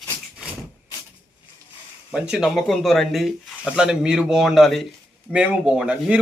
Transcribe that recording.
మంచి నమ్మకంతో రండి. అట్లానే మీరు బాగుండాలి, మేము బాగుండాలి. మీరు.